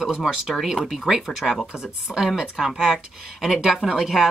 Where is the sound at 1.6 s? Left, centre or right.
Right.